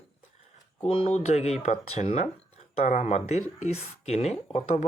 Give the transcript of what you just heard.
কোনো জায়গায় পাচ্ছেন না, তারা আমাদের স্ক্রিনে অথবা।